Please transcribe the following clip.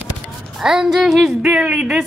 Under his belly, this